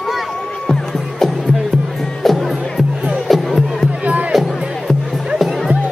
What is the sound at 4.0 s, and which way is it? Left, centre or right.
Music, right.